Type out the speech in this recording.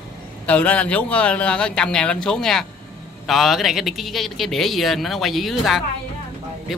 Từ đó lên xuống có 100.000 lên xuống nha. Trời, cái này cái đĩa gì nó quay dưới ta. Đĩa.